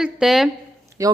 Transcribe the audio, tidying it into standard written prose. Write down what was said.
때.